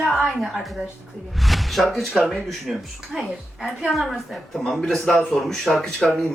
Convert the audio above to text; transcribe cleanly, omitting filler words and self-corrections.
Aynı arkadaşlık seviyemiz. Şarkı çıkarmayı düşünüyor musun? Hayır. Yani planlarım arasında yok. Tamam, birisi daha sormuş. Şarkı çıkarmayı